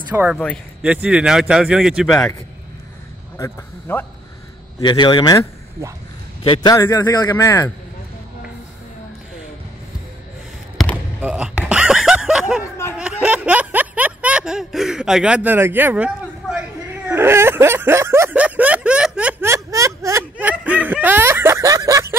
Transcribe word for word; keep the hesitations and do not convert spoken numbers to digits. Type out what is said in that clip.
Horribly. Yes, you did. Now Tyler's gonna get you back. You know what? You gonna take it like a man? Yeah. Okay, Tyler, he's gonna take it like a man. Uh-uh. I got that on camera. That was right here.